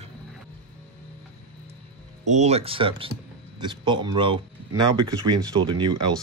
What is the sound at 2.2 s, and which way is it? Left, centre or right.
Speech, right.